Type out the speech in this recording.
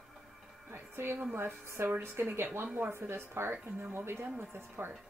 Alright, 3 of them left, so we're just going to get one more for this part, and then we'll be done with this part.